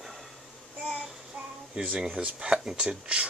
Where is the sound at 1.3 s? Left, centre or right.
Right.